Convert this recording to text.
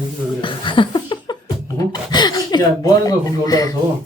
왜 그래? 어? 야, 뭐 하는 거야, 거기 올라가서?